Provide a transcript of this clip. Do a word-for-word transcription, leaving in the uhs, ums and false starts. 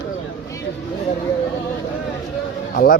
আল্লাহ।